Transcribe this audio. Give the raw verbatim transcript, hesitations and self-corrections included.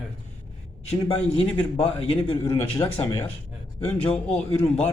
Evet. Şimdi ben yeni bir ba- yeni bir ürün açacaksam eğer Evet. önce o ürün var.